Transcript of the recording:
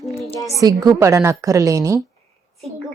సిగ్గుపడనక్కరలేని.